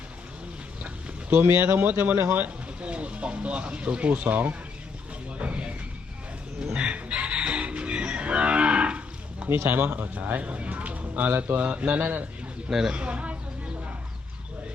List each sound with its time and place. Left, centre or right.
1.8 s speech: right
2.8 s speech: right
5.4 s music: right
6.7 s moo: right
9.5 s speech: right
12.7 s speech: centre
13.0 s speech: right